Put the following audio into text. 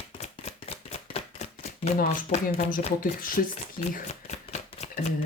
Nie no, aż powiem Wam, że po tych wszystkich